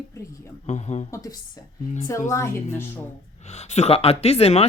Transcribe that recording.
Приємно. От і все. Ну, Це лагідне шоу. Слухай, а ти займаєшся